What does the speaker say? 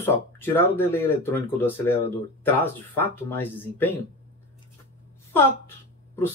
Pessoal, tirar o delay eletrônico do acelerador traz de fato mais desempenho? Fato. Para o